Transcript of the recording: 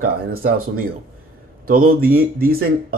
Acá en Estados Unidos. Todos dicen.